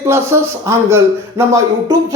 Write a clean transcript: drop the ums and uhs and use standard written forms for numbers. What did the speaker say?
Classes Hangal ನಮ್ಮ YouTube.